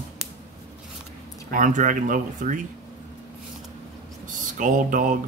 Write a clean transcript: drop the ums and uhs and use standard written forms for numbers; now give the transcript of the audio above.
Armed Dragon level 3. Skull Dog